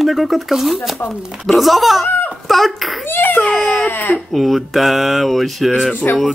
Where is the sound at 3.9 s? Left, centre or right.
Left.